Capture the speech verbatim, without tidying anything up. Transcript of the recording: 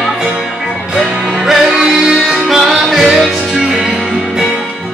Raise my hands to you.